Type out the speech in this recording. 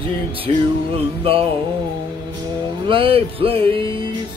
You to a lonely place.